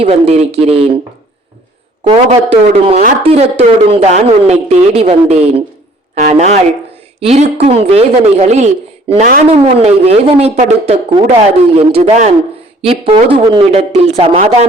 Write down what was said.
வந்திருக்கிறேன். கோபத்தோடும் ஆத்திரத்தோடும் தான் உன்னை தேடி வந்தேன். ஆனால் இருக்கும் வேதனைகளில் நானும் உன்னை வேதனைப்படுத்தக் கூடாது என்றுதான் இப்போது உன்னிடத்தில் சமாதானம்.